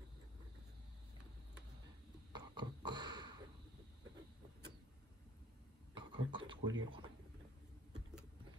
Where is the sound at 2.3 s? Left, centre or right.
Centre.